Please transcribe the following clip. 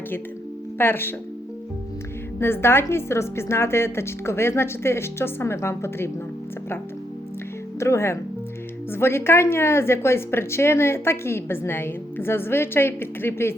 Діти. Перше. Нездатність розпізнати та чітко визначити, що саме вам потрібно. Це правда. Друге. Зволікання з якоїсь причини, так і без неї. Зазвичай підкріплюється.